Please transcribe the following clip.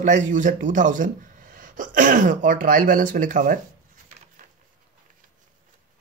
Use है 2000 और trial balance में लिखा हुआ है।